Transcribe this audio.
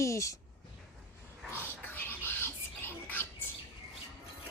এই গরমে আইসক্রিম খাচ্ছি।